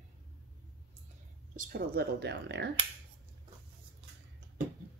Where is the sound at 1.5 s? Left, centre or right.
Right.